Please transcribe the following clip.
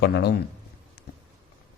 பண்ணணும்.